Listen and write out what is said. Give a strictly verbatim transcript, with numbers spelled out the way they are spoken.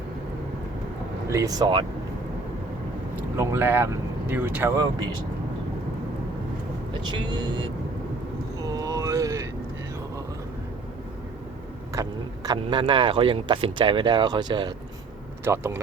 รีสอร์ท โรงแรม New Travel Beach ชื่อ โอ้ย คันคันหน้าหน้าเขายังตัดสินใจไม่ได้ว่าเขาจะ จอดตรงไหน